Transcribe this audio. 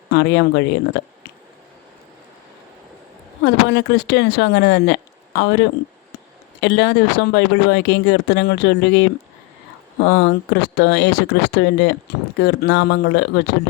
അറിയാൻ കഴിയുന്നത്. അതുപോലെ ക്രിസ്ത്യൻസും അങ്ങനെ തന്നെ. അവർ എല്ലാ ദിവസവും ബൈബിൾ വായിക്കുകയും കീർത്തനങ്ങൾ ചൊല്ലുകയും യേശു ക്രിസ്തുവിന്റെ നാമങ്ങൾ ചൊല്ലുകയും.